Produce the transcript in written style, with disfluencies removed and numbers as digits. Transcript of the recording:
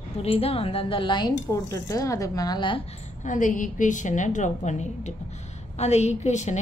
புரியுதா? அந்தந்த லைன் போட்டுட்டு அது மேலே அந்த ஈக்குவேஷனை ட்ரா பண்ணிட்டு அந்த ஈக்குவேஷனை.